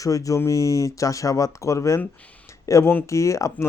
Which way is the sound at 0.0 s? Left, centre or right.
Left.